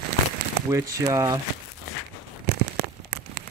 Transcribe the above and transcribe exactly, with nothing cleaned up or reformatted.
which uh,